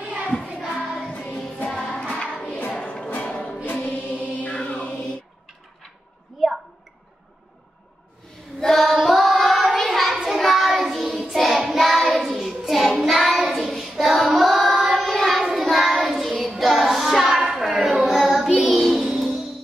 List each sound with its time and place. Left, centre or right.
0.0 s singing: right
0.9 s music: left
2.0 s choir: left
3.2 s music: centre
3.6 s music: left
6.3 s a sound: centre
8.5 s child singing: centre
17.4 s hands: centre
17.7 s a sound: right
18.0 s child singing: centre
19.1 s music: centre